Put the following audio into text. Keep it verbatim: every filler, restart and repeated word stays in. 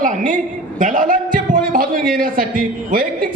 आणि दलालांची पोळी भाजून घेण्यासाठी वैयक्तिक.